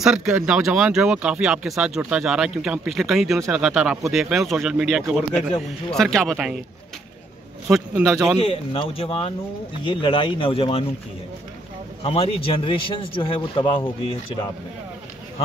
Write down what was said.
Sir, नौजवान जो है वो काफ़ी आपके साथ जुड़ता जा रहा है, क्योंकि हम पिछले कई दिनों से लगातार आपको देख रहे हैं और सोशल मीडिया के ऊपर देख रहे हैं। सर, क्या बताएंगे नौजवान? नौजवानों, ये लड़ाई नौजवानों की है। हमारी जनरेशन्स जो है वो तबाह हो गई है चिनाब में।